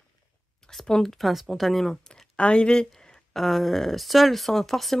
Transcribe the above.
Enfin, spontanément. Arriver seul sans forcément.